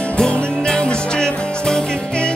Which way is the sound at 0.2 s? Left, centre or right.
Centre.